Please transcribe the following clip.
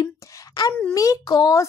and may cause